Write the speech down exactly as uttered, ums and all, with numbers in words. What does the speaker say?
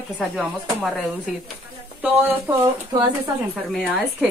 Pues ayudamos como a reducir todo, todo, todas estas enfermedades que